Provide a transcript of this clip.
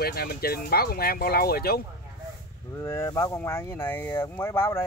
Việc này mình trình báo công an bao lâu rồi chú? Báo công an với này cũng mới báo đây.